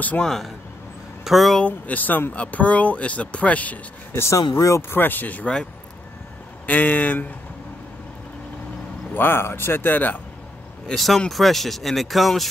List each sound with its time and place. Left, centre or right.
0.2 s speech: centre
1.6 s speech: left
4.1 s speech: left
4.4 s speech: left
4.6 s speech: left
4.9 s speech: left
6.6 s speech: left
9.1 s speech: left
11.0 s speech: centre